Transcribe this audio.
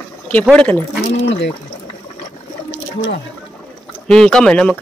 के फोड़ कने? नून देख थोड़ा। कम है नमक।